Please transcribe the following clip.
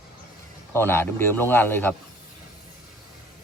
เพลาหน้าเดิมๆโรงงานเลยครับ